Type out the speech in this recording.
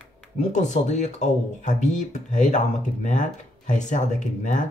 ممكن صديق أو حبيب هيدعمك بمال، هيساعدك بمال.